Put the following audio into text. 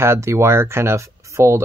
Had the wire kind of fold